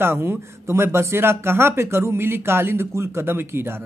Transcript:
हूं तो मैं बसेरा कहाँ पे करूं, मिली कालिंद कुल कदम की डारन।